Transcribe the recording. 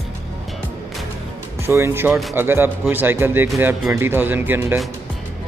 So in short, अगर आप कोई साइकिल देख रहे हैं आप 20,000 के अंदर।